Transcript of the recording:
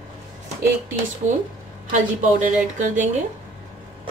1 teaspoon हल्दी powder add कर देंगे।